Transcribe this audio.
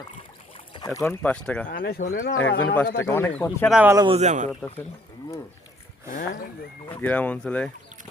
এখন 5 টাকা। কানে শোনে না। একজনে 5 টাকা, অনেক ইশারা ভালো বোঝে আমার। গ্রাম অঞ্চলে।